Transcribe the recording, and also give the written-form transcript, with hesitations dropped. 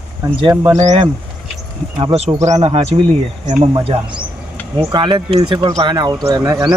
અને જેમ બને એમ આપણા છોકરાને સાચવી લઈએ, એમાં મજા આવે. હું કાલે જ પ્રિન્સિપલ પાસે આવતો એને.